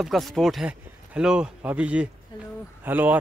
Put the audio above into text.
सबका सपोर्ट है। हेलो भाभी जी। हेलो। हेलो।